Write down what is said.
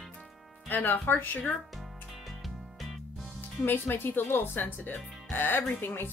And hard sugar makes my teeth a little sensitive. Everything makes